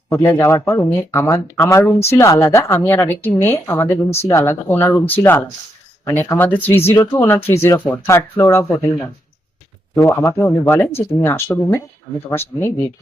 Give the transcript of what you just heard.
হোটেলে যাওয়ার পর উনি আমার আমার রুম ছিল আলাদা, আমি আর আরেকটি মেয়ে, আমাদের রুম ছিল আলাদা, ওনার রুম ছিল আলাদা। মানে আমাদের 302, ওনার 304, third floor of hotel Maurya. তো আমাকে উনি বলেন যে তুমি আসো রুমে, আমি তোমার সামনেই ওয়েট।